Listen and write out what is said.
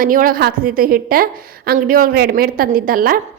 ಮನಿಯೊಳಗೆ ಹಾಕ್ಸಿದ್ದು ಹಿಟ್ಟು, ಅಂಗಡಿಯೊಳಗೆ ರೆಡಿಮೇಡ್ ತಂದಿದ್ದಲ್ಲ.